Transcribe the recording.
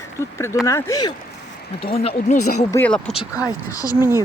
Тут при нас. Мадонна, одну загубила, почекайте, що ж мені?